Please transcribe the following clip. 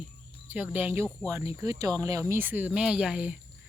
เชือกแดงอยู่ขวนี่คือจองแล้วมีซื้อแม่ใหญ่